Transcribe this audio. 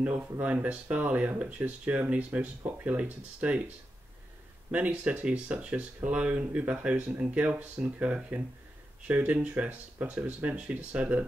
North Rhine-Westphalia, which is Germany's most populated state. Many cities such as Cologne, Oberhausen and Gelsenkirchen showed interest, but it was eventually decided that